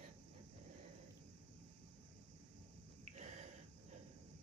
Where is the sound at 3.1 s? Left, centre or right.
Right.